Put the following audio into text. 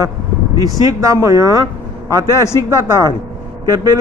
De 5 da manhã até as 5 da tarde. Que é pra ele.